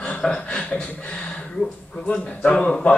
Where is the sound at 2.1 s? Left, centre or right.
Left.